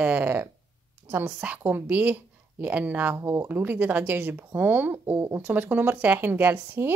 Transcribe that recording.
تنصحكم به لأنه الوليدات غادي يعجبهم وأنتم تكونوا مرتاحين جالسين.